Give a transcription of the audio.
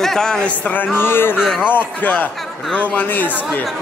Napoletane, straniere, rock, romanesche.